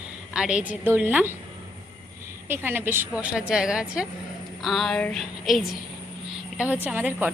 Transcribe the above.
আর এই যে দোলনা, এখানে বেশ বসার জায়গা আছে। আর এই যে এটা হচ্ছে আমাদের।